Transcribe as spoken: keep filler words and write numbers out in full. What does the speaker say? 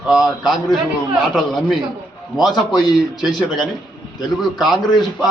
కాంగ్రెస్ మాటలు నమ్మి మోసపోయి చేసారు. కానీ తెలుగు కాంగ్రెస్.